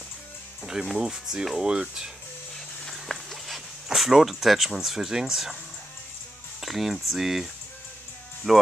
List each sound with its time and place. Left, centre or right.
0.9 s speech: centre
2.5 s dog: centre
6.6 s speech: centre
8.5 s speech: centre